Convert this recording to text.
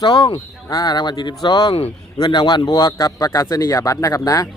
12รางวัลที่12เงินรางวัลบวกกับประกาศนียบัตรนะครับนะ